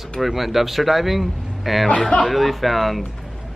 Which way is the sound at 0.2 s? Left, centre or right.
Centre.